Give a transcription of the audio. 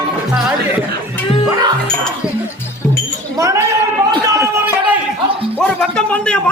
மனையால் பார்த்தாலும் ஒரு எடை. ஒரு பக்கம் பந்தயம்.